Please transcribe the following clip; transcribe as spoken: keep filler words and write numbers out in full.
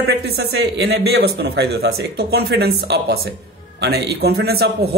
Practice હશે એને બે વસ્તુનો ફાયદો થશે. એક તો કોન્ફિડન્સ અપ હશે અને એ કોન્ફિડન્સ અપ.